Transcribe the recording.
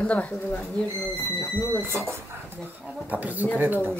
Давай. Вона ніжно усміхнулася. Та прицукри туди.